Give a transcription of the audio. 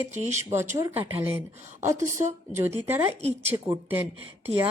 30 বছর কাটালেন। অথচ যদি তারা ইচ্ছে করতেন।